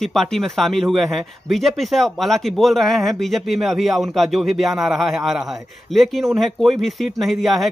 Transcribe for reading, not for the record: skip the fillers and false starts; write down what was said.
Party में शामिल हुए हैं। बीजेपी से हालांकि बोल रहे हैं, बीजेपी में अभी उनका जो भी बयान आ रहा है, लेकिन उन्हें कोई भी सीट नहीं दिया है।